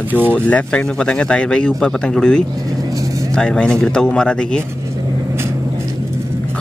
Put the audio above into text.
जो left side में पतंग है ताहिर भाई के ऊपर पतंग जुड़ी हुई, ताहिर भाई ने गिरता हुआ मारा देखिए।